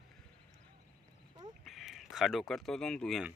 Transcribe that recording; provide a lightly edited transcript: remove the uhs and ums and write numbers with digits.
ખાડો કરતો હતો ને તું એમ.